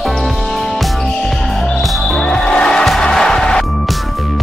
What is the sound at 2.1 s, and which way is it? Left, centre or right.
Music, centre.